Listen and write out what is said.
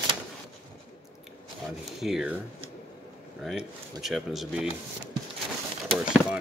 on here, right, which happens to be corresponding.